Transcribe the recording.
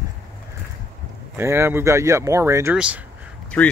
And we've got yet more Rangers. 3